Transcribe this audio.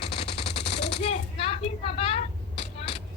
Teyze ne yapayım sabah?